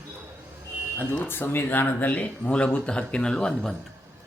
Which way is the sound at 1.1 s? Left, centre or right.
Left.